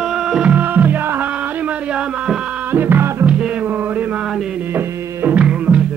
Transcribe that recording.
Ya hari Mariama ni Fatou Senghor manene.